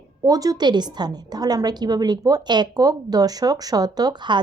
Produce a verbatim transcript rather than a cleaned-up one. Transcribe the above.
অযুতের স্থানে। তাহলে আমরা কিভাবে লিখব? একক, দশক, শতক, হাজার।